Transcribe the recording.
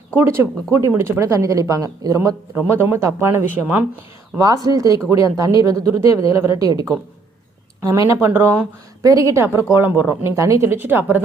கூட்டி முடிச்ச பிறகு தண்ணி தெளிப்பாங்க. இது ரொம்ப ரொம்ப ரொம்ப தப்பான விஷயமா. வாசலில் தெளிக்கக்கூடிய அந்த தண்ணீர் வந்து துர்தேவதைகளை விரட்டி அடிக்கும். நம்ம என்ன பண்ணுறோம், பெருகிட்டு அப்புறம் கோலம் போடுறோம். நீங்கள் தண்ணி தெளிச்சுட்டு அப்புறம்.